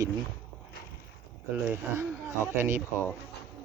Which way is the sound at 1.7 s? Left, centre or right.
Right.